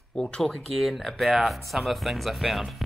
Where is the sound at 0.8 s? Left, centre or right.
Centre.